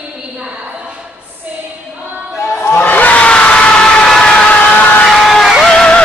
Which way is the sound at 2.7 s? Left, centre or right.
Left.